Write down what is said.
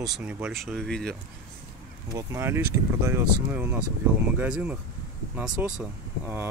Небольшое видео. Вот на Алишке продается, ну и у нас в веломагазинах насосы.